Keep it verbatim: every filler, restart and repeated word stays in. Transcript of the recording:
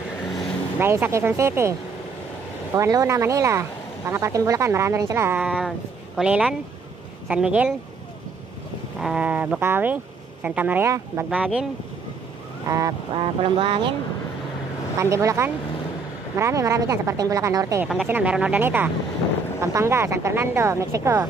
Baesa, Quezon City, Juan Luna, Manila, Pangaparting Bulacan, marami rin sila. Uh, Pulilan, San Miguel, uh, Bocaue, Santa Maria, Bagbagin, uh, uh, Pulong Buhangin, Pandi Bulacan. Marami, marami dyan sa parteng Bulacan Norte. Pangasinan, meron Urdaneta, Pampanga, San Fernando, Mexico.